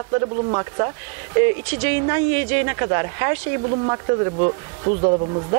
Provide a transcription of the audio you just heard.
Bulunmakta. İçeceğinden yiyeceğine kadar her şey bulunmaktadır bu buzdolabımızda.